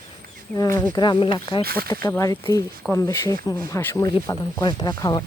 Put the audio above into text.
গ্রাম এলাকায় প্রত্যেকটা বাড়িতেই কম বেশি হাঁস মুরগি পালন করে তারা খাওয়ার।